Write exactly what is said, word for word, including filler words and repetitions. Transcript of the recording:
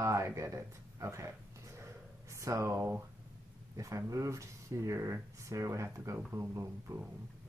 I get it. Okay. So, if I moved here, Sarah would have to go boom, boom, boom.